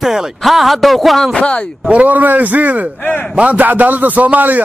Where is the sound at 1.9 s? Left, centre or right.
Right.